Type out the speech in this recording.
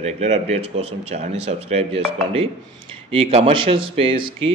Regular updates కోసం ఛానల్ని subscribe చేసుకోండి. ఈ కమర్షియల్ స్పేస్కి